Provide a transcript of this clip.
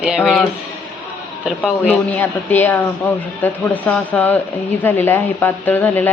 यावेळेस. तर पाहूया. लोणी आता ते पाहू शकता, थोडंसं असं ही झालेलं आहे, पातळ झालेलं.